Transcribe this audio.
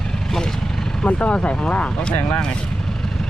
มันต้องเอาใส่ข้างล่าง ต้องแทงล่างไง